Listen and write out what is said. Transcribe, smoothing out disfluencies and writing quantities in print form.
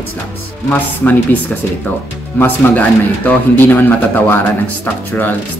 Slabs. Mas manipis kasi ito. Mas magaan man ito, hindi naman matatawaran ang structural.